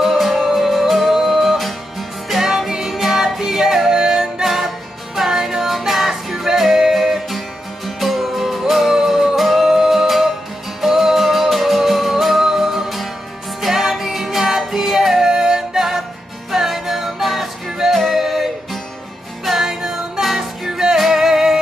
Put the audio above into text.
Oh, standing at the end of final masquerade. Oh, oh, oh, standing at the end of final masquerade. Final masquerade.